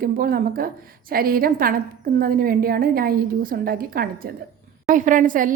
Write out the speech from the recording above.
ക്കുമ്പോൾ നമുക്ക് ശരീരം തണുക്കുന്നതിന് വേണ്ടിയാണ് ഞാൻ ഈ ജ്യൂസ് ഉണ്ടാക്കി കാണിച്ചത്. Hi friends.